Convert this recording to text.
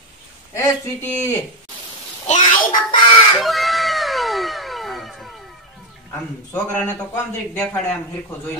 એ sweetie. એ આઈ પપ્પા. આમ છોકરાને તો કોણ જરીક દેખાડે, આમ હરખો જોઈ.